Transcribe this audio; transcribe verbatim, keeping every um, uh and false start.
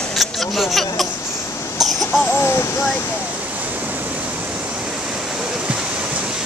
Oh, goodness.